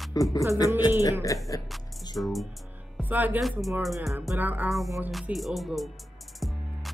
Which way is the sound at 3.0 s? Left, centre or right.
Right.